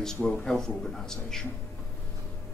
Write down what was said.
World Health Organization.